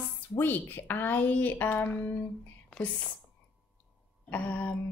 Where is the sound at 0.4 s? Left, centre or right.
Left.